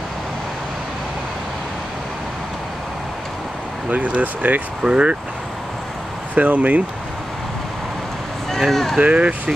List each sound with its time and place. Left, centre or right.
3.9 s speech: right
4.8 s speech: right
6.3 s speech: right
8.5 s vehicle: centre
9.0 s speech: right